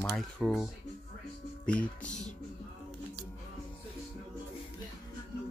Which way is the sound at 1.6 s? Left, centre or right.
Centre.